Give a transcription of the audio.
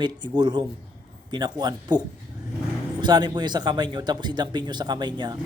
Igulhom, pinakuan po. Usalin po niyo sa kamay nyo, tapos idampin nyo sa kamay niya.